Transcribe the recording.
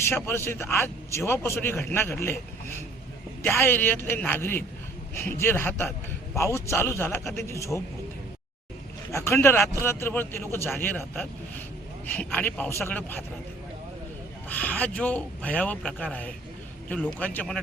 अशा परिस्थितीत आज जेव्हापासून ही घटना घडली, त्या एरियातले नागरिक जे राहतात, पाऊस चालू झाला का त्यांची झोप होते. अखंड रात्र रात्रभर ते लोक जागे राहतात आणि पावसाकडे पाहत राहतात. हा जो भयावह प्रकार आहे, जो लोकांच्या मनात.